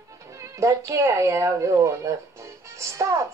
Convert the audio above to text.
De aceea e avionul. Stați!